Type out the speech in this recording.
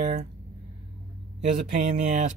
It was a pain in the ass.